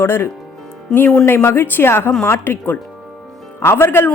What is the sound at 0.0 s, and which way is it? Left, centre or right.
Speech, left.